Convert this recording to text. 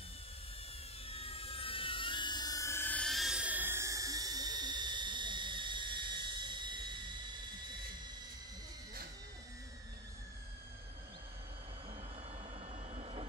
(no speech)